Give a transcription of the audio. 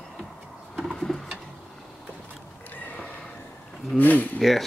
Yes.